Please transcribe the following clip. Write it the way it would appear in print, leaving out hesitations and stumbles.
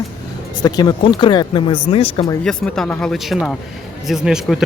З такими конкретними знижками. Є сметана Галичина зі знижкою.